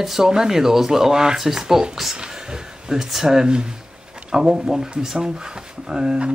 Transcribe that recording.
So many of those little artist books that I want one for myself.